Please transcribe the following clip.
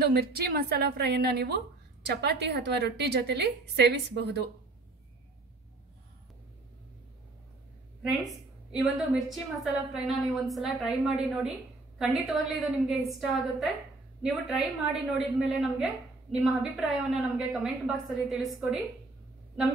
ಮಿರ್ಚಿ ಮಸಾಲ ಫ್ರೈಯನ್ನು ನೀವು ಚಪಾತಿ ಅಥವಾ ರೊಟ್ಟಿ ಜೊತೆಲಿ ಸೇವಿಸಬಹುದು. ಫ್ರೆಂಡ್ಸ್, ಈ ಒಂದು ಮಿರ್ಚಿ ಮಸಾಲ ಫ್ರೈನ ನೀವು ಒಂದ್ಸಲ ಟ್ರೈ ಮಾಡಿ ನೋಡಿ, ಖಂಡಿತವಾಗ್ಲೂ ಇದು ನಿಮಗೆ ಇಷ್ಟ ಆಗುತ್ತೆ. ನೀವು ಟ್ರೈ ಮಾಡಿ ನೋಡಿದ ಮೇಲೆ ನಮಗೆ ನಿಮ್ಮ ಅಭಿಪ್ರಾಯವನ್ನು ನಮಗೆ ಕಮೆಂಟ್ ಬಾಕ್ಸಲ್ಲಿ ತಿಳಿಸ್ಕೊಡಿ. ನಮಗೆ.